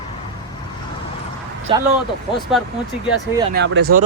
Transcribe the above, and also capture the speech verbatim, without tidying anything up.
ચાલો તો FOSS park પહોંચી ગયા છે અને આપણે સૌરભ.